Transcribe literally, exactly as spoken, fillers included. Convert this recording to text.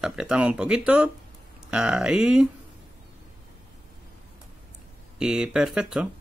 Apretamos un poquito. Ahí. Y perfecto.